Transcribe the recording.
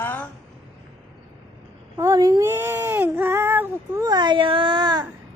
Oh, Mingming. Ah, kukuha.